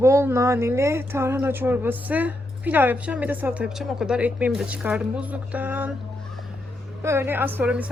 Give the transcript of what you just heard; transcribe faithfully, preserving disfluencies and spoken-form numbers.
Bol naneli tarhana çorbası. Pilav yapacağım, bir de salata yapacağım. O kadar. Ekmeğimi de çıkardım buzluktan. Böyle az sonra.